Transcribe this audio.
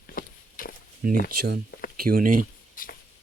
নির্জন, কেউ নেই।